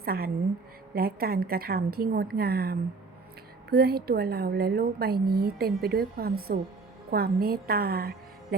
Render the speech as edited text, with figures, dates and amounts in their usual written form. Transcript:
สรรค์ และการกระทำที่งดงาม เพื่อให้ตัวเราและโลกใบนี้เต็มไปด้วยความสุข ความเมตตา และ